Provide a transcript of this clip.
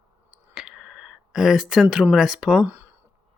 Z Centrum Respo.